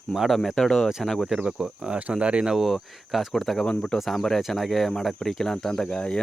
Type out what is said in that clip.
ಮಾಡೋ ಮೆಥಡು ಚೆನ್ನಾಗಿ ಗೊತ್ತಿರಬೇಕು. ಅಷ್ಟೊಂದು ದಾರಿ ನಾವು ಕಾಸು ಕೊಟ್ಟು ತಗೊಬಂದ್ಬಿಟ್ಟು ಸಾಂಬಾರೇ ಚೆನ್ನಾಗೇ ಮಾಡೋಕೆ ಬರೀಕಿಲ್ಲ ಅಂತಂದಾಗ.